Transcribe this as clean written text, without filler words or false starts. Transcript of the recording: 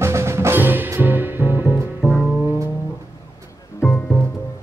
(no speech)